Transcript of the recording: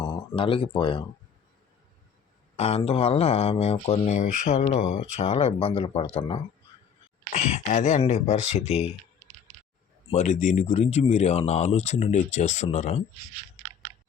నలిగిపోయాం. అందువల్ల మేము కొన్ని విషయాల్లో చాలా ఇబ్బందులు పడుతున్నాం. అదే అండి పరిస్థితి. మరి దీని గురించి మీరు ఏమైనా ఆలోచన అనేది చేస్తున్నారా?